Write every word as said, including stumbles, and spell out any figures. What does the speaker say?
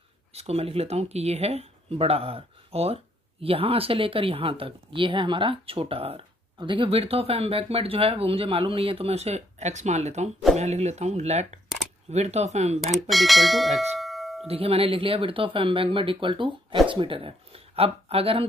इसको मैं लिख लेता हूँ कि ये है बड़ा आर, और यहाँ से लेकर यहाँ तक ये है हमारा छोटा आर। अब देखिए width of embankment जो है वो मुझे मालूम नहीं है, तो मैं उसे एक्स मान लेता हूँ। मैं यहाँ लिख लेता हूँ let width of embankment equal to x। तो देखिए मैंने लिख लिया width of embankment equal to x metre है। अब अगर हम